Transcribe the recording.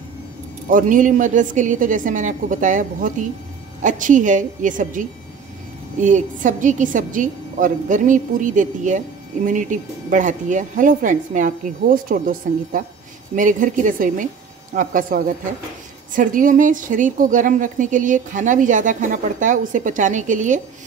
और newly mother's के लिए तो जैसे मैंने आपको बताया बहुत ही अच्छी है ये सब्जी। ये सब्जी की सब्जी और गर्मी पूरी देती है, इम्यूनिटी बढ़ाती है। हेलो फ्रेंड्स, मैं आपकी होस्ट और दोस्त संगीता, मेरे घर की रसोई में आपका स्वागत है। सर्दियों में शरीर को गर्म रखने के लिए खाना भी ज़्यादा खाना पड़ता है, उसे पचाने के लिए।